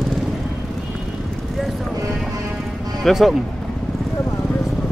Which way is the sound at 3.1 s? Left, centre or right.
Centre.